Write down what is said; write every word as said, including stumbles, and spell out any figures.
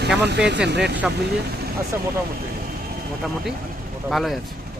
কেমন পেয়েছেন রেট সব মিলিয়ে? আচ্ছা, মোটামুটি। মোটামুটি ভালোই আছে।